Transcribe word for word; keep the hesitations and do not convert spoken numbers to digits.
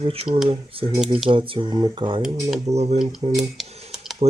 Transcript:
Ви чули, сигналізацію вмикаю, вона була вимкнена.